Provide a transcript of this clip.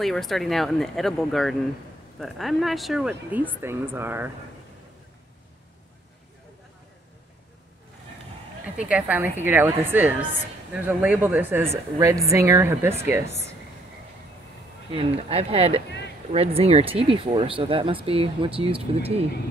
We're starting out in the edible garden, but I'm not sure what these things are. I think I finally figured out what this is. There's a label that says Red Zinger Hibiscus. And I've had Red Zinger tea before, so that must be what's used for the tea.